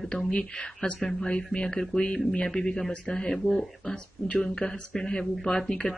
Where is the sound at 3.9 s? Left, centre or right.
Left.